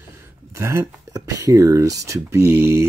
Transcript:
That appears to be